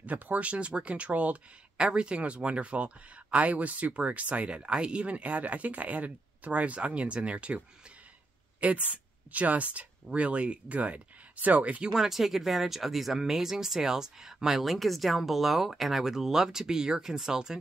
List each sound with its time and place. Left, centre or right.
0.0 s speech: right
1.8 s a woman's voice: right
11.8 s speech: centre
14.6 s speech: centre